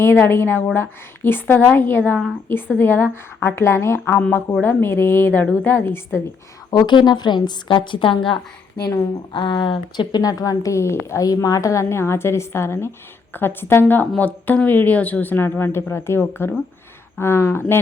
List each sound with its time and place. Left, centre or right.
0.0 s a woman's voice: left
6.7 s a woman's voice: left
10.2 s a woman's voice: left